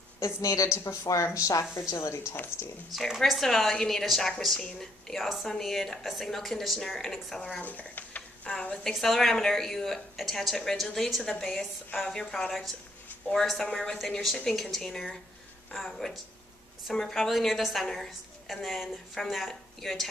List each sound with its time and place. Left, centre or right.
0.2 s a woman's voice: left
2.9 s speech: centre
7.4 s speech: left
8.5 s speech: centre